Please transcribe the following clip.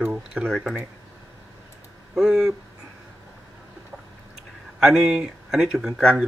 ดูเฉลยตัวนี้ ปึ๊บ อันนี้จุดกึ่งกลางอยู่